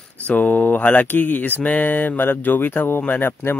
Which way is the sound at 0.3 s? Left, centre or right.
Left.